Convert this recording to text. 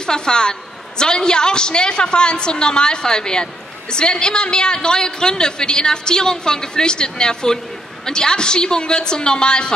Verfahren sollen hier auch Schnellverfahren zum Normalfall werden. Es werden immer mehr neue Gründe für die Inhaftierung von Geflüchteten erfunden und die Abschiebung wird zum Normalfall.